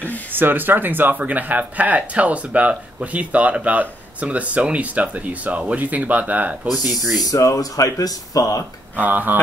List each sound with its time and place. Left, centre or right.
0.3 s speech: right
7.2 s speech: left
8.9 s speech: right